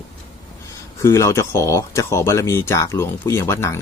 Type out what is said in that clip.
คือเราจะขอบารมีจากหลวงปู่เอี่ยมวัดหนัง